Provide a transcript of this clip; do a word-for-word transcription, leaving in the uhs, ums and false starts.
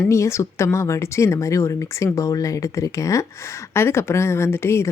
தண்ணியை சுத்தமாக வடித்து இந்த மாதிரி ஒரு மிக்சிங் பவுலில் எடுத்திருக்கேன். அதுக்கப்புறம் வந்துட்டு இதில்.